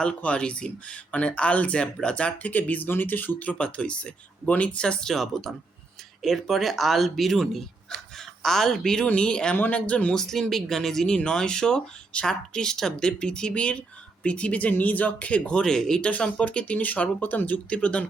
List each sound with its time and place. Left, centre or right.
0.0 s speech: centre
10.2 s speech: centre
16.0 s speech: centre